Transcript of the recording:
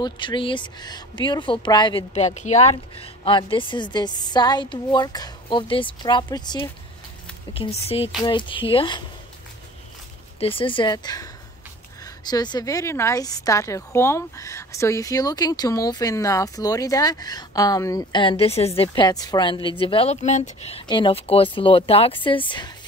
Trees, beautiful private backyard. This is the sidewalk of this property. You can see it right here. This is it. So it's a very nice starter home. So if you're looking to move in Florida, and this is the pets friendly development, and of course low taxes.